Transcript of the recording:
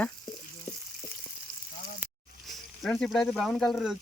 Friends ఇప్పుడైతే brown colour.